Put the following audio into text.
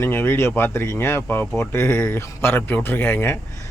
நீங்கள் வீடியோ பார்த்துருக்கீங்க, இப்போ போட்டு பரப்பி விட்ருக்காங்க.